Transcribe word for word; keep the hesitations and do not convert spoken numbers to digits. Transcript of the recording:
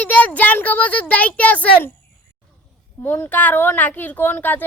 জান কবচের দায়িত্বে আছেন। মুনকার ও নাকির কোন কাজে?